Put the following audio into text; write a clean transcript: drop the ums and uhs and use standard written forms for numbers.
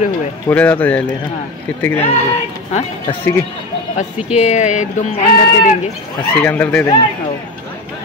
हुए. पूरे दांत हो जाएंगे? हाँ. कितने की देंगे? हाँ? 80 की? 80 के एकदम अंदर दे देंगे. 80 के अंदर दे देंगे. हो.